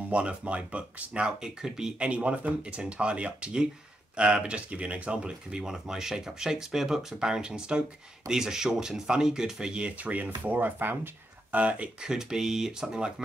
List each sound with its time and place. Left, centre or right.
0.1 s speech: right
11.5 s speech: right
12.0 s speech: centre